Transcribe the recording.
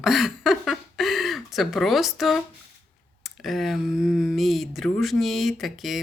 Це просто мій дружній такий.